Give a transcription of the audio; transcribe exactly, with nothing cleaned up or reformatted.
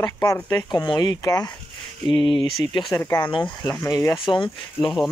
Partes como Ica y sitios cercanos, las medidas son los domingos.